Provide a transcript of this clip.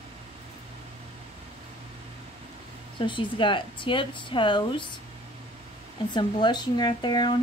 So she's got tipped toes and some blushing right there on